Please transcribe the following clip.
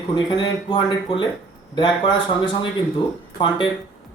দেখুন, এখানে 200 করলে ড্র্যাগ করার সঙ্গে সঙ্গে কিন্তু ফন্টের